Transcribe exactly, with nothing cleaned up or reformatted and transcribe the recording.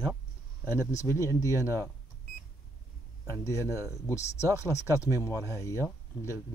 أنا بالنسبة لي عندي أنا عندي أنا قول ستة، خلاص carte mémoire ها هي.